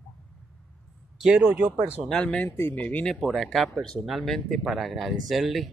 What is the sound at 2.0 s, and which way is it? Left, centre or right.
Speech, centre.